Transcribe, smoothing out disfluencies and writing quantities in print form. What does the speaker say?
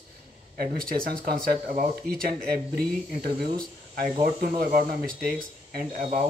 Administration's concept about each and every interviews. I got to know about my mistakes and about.